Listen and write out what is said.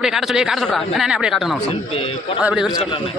அப்படியே காட்ட சொல்லி காட்ட சொல்கிறான். என்ன அப்படியே காட்டணும், அதை அப்படியே விரிச்சு காட்டணும்.